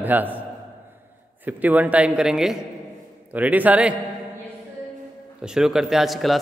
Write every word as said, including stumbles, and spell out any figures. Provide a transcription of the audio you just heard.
अभ्यास इक्यावन टाइम करेंगे। तो रेडी सारे? तो शुरू करते हैं आज की क्लास।